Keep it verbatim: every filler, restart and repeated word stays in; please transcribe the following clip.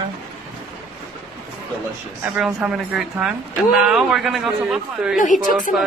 Delicious. Everyone's having a great time. And now we're gonna go to Love Life. No, he took some.